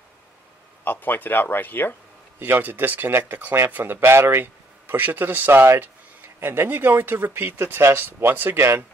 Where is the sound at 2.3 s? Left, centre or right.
Right.